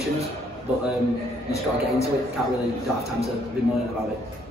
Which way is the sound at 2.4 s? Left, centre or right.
Centre.